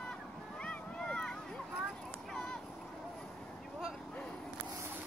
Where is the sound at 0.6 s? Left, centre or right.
Centre.